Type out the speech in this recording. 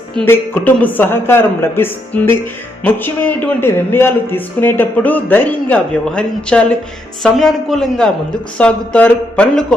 కుటుంబ సహకారం లభిస్తుంది. ముఖ్యమైనటువంటి నిర్ణయాలు తీసుకునేటప్పుడు ధైర్యంగా వ్యవహరించాలి. సమయానుకూలంగా ముందుకు సాగుతారు. పనులకు